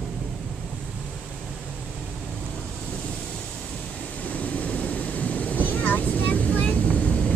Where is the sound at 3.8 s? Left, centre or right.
Left.